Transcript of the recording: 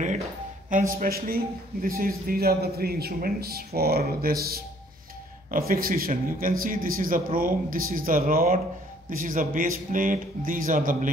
And especially these are the three instruments for this fixation. You can see this is the probe, this is the rod, this is the base plate, these are the blades.